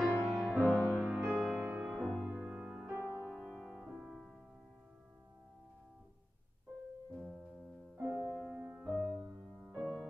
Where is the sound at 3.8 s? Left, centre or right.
Centre.